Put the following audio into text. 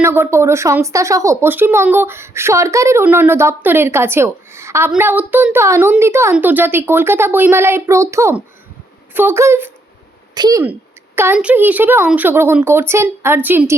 নগর পৌর সংস্থা সহ পশ্চিমবঙ্গ সরকারের অন্যান্য দপ্তরের কাছেও। আমরা অত্যন্ত আনন্দিত, আন্তর্জাতিক কলকাতা বইমেলায় প্রথম focal theme country হিসেবে অংশগ্রহণ করছেন আর্জেন্টিনা।